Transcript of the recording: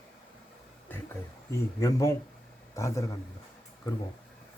될 거예요. 이 면봉 다 들어갑니다. 그리고.